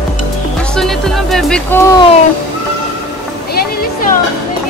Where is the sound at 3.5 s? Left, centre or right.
Left.